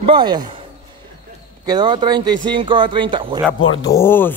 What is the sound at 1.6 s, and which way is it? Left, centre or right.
Speech, centre.